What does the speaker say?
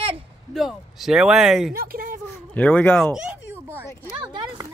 No. Stay away. No, can I have a little? Here we go. I gave you a bunch. No, that is.